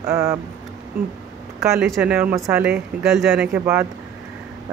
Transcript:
काले चने और मसाले गल जाने के बाद।